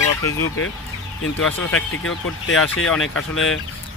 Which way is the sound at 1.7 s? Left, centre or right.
Left.